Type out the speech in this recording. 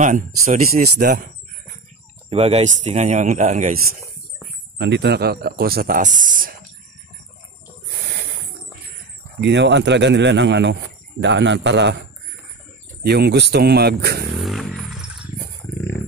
So this is the, diba guys, tingnan nyo ang daan guys. Nandito na ako sa taas. Ginawaan talaga nila ng ano, daanan para yung gustong mag